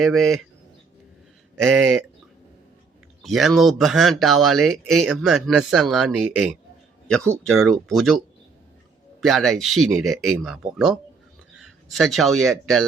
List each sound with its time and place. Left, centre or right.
0.0 s speech: centre
1.6 s speech: centre
3.2 s speech: centre
9.2 s speech: centre